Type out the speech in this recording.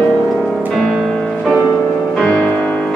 (no speech)